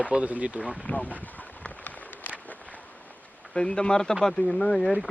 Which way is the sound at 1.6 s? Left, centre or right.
Left.